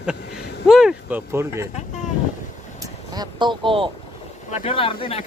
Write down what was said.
Wih, babon nggih. Ketok kok. Padahal arti nek.